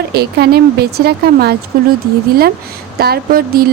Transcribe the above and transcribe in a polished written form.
এখানে বেছে রাখা মাছগুলো দিয়ে দিলাম। তারপর দিলাম।